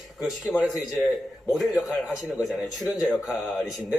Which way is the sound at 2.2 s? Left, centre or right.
Centre.